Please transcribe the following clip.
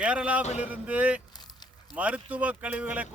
கேரளாவிலிருந்து மருத்துவ கழிவுகளை.